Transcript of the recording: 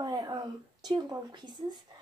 My two long pieces.